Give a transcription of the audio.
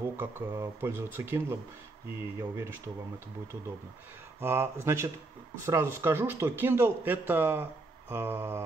Как пользоваться Kindle, и я уверен, что вам это будет удобно. Значит, сразу скажу, что Kindle — это